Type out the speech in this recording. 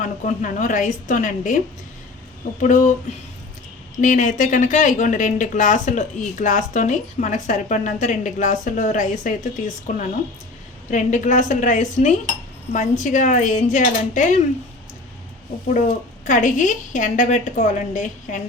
అనుకుంటున్నాను రైస్తోనండి. ఇప్పుడు నేనైతే కనుక ఇగోండి 2 గ్లాసులు, ఈ గ్లాస్తోని మనకు సరిపడినంత 2 గ్లాసులు రైస్ అయితే తీసుకున్నాను. 2 గ్లాసుల రైస్ని మంచిగా ఏం చేయాలంటే ఇప్పుడు కడిగి ఎండబెట్టుకోవాలండి.